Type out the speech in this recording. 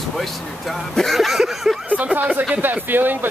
Wasting your time. Sometimes I get that feeling, but